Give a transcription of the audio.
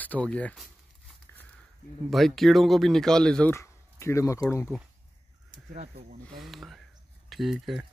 हो गया है भाई, कीड़ों को भी निकाल ले ज़रूर, कीड़े मकोड़ों को। ठीक है।